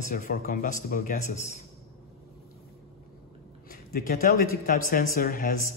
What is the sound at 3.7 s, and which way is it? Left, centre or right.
Speech, left.